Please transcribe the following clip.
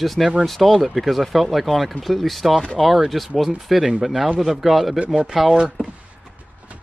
Just never installed it because I felt like on a completely stock R it just wasn't fitting. But now that I've got a bit more power,